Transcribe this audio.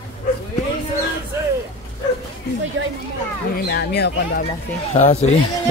A mí me da miedo cuando habla así. Ah, sí.